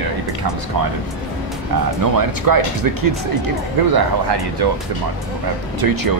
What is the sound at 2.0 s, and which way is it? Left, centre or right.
Speech, right.